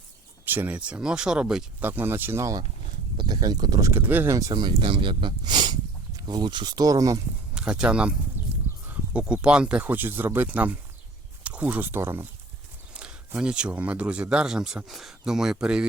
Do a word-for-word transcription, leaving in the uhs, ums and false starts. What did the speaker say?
Пшениці. Ну а що робити? Так ми починали. Потихеньку трошки двигаємося, ми йдемо якби в лучшу сторону. Хоча нам окупанти хочуть зробити нам хужу сторону. Ну нічого, ми, друзі, держимося. Думаю, перевіримо.